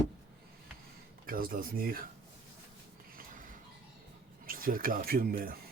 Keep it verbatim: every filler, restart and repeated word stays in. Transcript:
Każda z nich. Przetwierka firmy.